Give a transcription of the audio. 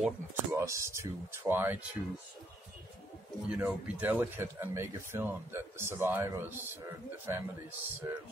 Important to us to try to be delicate and make a film that the survivors, the families,